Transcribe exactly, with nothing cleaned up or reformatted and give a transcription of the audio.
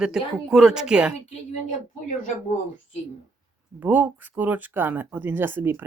Я не курочки. Відкрити, він як пуля вже був в стіну. Був з курочками. От він вже собі.